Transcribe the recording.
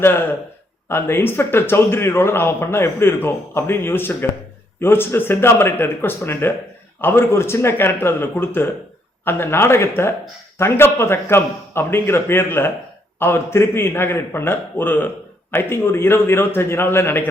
அந்த இன்ஸ்பெக்டர் சௌத்ரி ரோலை நாம் பண்ணால் எப்படி இருக்கும் அப்படின்னு யோசிச்சிருக்கார். யோசிச்சுட்டு செந்தாமரைட்ட ரிக்வஸ்ட் பண்ணிட்டு அவருக்கு ஒரு சின்ன கேரக்டர் அதில் கொடுத்து அந்த நாடகத்தை தங்கப்பதக்கம் அப்படிங்கிற பேரில் அவர் திருப்பி இனாகரேட் பண்ணார். ஒரு I think ஒரு 20-25 நாளில் நினைக்கிறேன்.